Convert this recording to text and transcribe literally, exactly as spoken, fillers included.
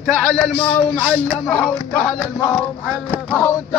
على الماء ومعلم، هو انت على الماء ومعلم، هو انت.